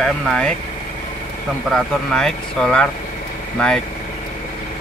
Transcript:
Naik, temperatur naik, solar naik.